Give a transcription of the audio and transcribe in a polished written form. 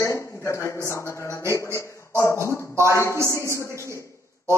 इन कठिनाइयों का सामना करना नहीं पड़े। और बहुत बारीकी से इसको देखिए। और।